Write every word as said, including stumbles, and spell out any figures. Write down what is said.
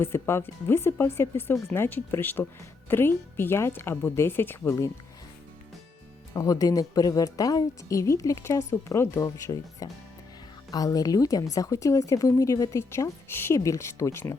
Висипав, висипався пісок, значить, пройшло три, п'ять або десять хвилин. Годинник перевертають, і відлік часу продовжується. Але людям захотілося вимірювати час ще більш точно.